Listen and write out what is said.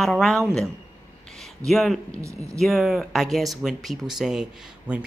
Around them. I guess when people say